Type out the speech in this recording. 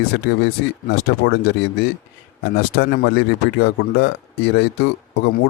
రీసెంట్గా వేసి నష్టపోవడం జరిగింది. ఆ నష్టాన్ని మళ్ళీ రిపీట్ కాకుండా ఈ రైతు ఒక 3